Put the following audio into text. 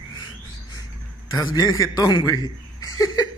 Estás bien jetón, güey.